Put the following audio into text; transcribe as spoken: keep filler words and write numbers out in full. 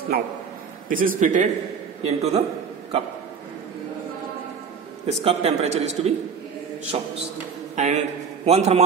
Now this is fitted into the cup. This cup temperature is to be shown, and one thermometer.